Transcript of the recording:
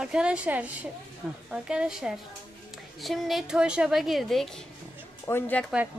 Arkadaşlar, şimdi Toy Shop'a girdik. Oyuncak.